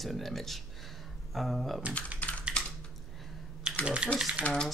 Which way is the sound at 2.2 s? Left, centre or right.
Left.